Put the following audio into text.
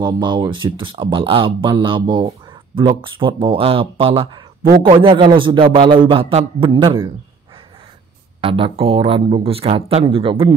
Mau situs abal-abal lah, mau blogspot, mau apalah. Pokoknya kalau sudah Ba'alawi batal, benar ya. Ada koran bungkus kacang juga benar.